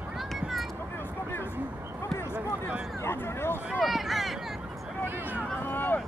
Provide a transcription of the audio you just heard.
Kom Niels, kom Niels. Kom Niels, kom Niels. Goed zo, Niels. Door. Door, Niels. Door.